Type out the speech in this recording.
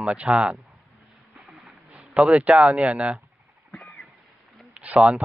รมชาติ พระพุทธเจ้าเนี่ยนะ สอน